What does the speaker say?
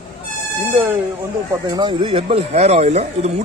இந்த வந்து பார்த்தீங்கன்னா இது herbal hair oil. இது.